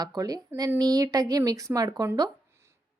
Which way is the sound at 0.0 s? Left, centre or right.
Right.